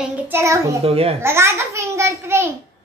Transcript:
चलो खुल तो गया। लगा दो फिंगरप्रिंट।